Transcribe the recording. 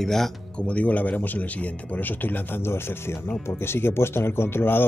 Como digo, la veremos en el siguiente. Por eso estoy lanzando excepción, ¿no? Porque sí que he puesto en el controlador.